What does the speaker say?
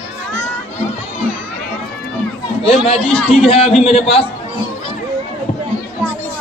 ये magic stick है अभी मेरे पास।